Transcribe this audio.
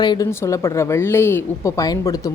சொல்லப்படுற வெள்ளை உப்பை பயன்படுத்தும்.